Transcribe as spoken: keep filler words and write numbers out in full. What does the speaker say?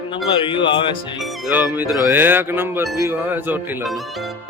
Number view આવે છે. જો મિત્રો, એક નંબર વ્યૂ આવે ચોટીલાનો.